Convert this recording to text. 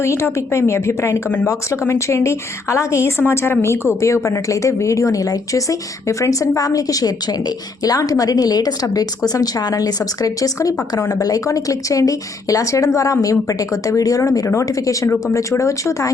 ఈ టాపిక్పై మీ అభిప్రాయాన్ని కమెంట్ బాక్స్లో కమెంట్ చేయండి. అలాగే ఈ సమాచారం మీకు ఉపయోగపడినట్లయితే వీడియోని లైక్ చేసి మీ ఫ్రెండ్స్ అండ్ ఫ్యామిలీకి షేర్ చేయండి. ఇలాంటి మరిన్ని లేటెస్ట్ అప్డేట్స్ కోసం ఛానల్ని సబ్స్క్రైబ్ చేసుకుని పక్కన ఉన్న బెల్ ఐకాన్ని క్లిక్ చేయండి. ఇలా చేయడం ద్వారా మేము పెట్టే కొత్త వీడియోలను మీరు నోటిఫికేషన్ రూపంలో చూడవచ్చు.